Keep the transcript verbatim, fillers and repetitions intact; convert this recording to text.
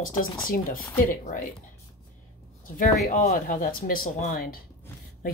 Doesn't seem to fit it right. It's very odd how that's misaligned. Like,